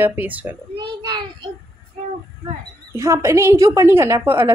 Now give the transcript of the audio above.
Paste कर लो। यहाँ पर नहीं, इनके ऊपर नहीं करना आपको, अलग।